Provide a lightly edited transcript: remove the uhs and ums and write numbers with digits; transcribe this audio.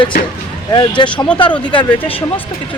রয়েছে, যে সমতার অধিকার রয়েছে, সমস্ত কিছু।